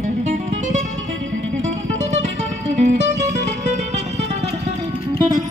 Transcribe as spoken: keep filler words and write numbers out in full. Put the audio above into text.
(no speech)